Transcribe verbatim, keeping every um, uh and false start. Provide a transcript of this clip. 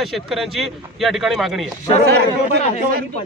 शेतकऱ्यांची या ठिकाणी मागणी आहे.